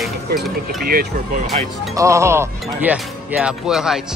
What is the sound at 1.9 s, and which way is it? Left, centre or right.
Speech, centre.